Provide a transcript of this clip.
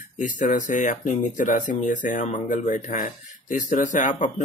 इस तरह से अपनी मित्र राशि में जैसे यहाँ मंगल बैठा है, तो इस तरह से आप अपने।